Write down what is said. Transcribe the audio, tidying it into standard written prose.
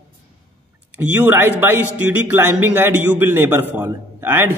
You rise by steady climbing and you will never fall. And